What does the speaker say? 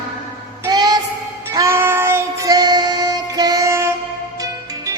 S I J K.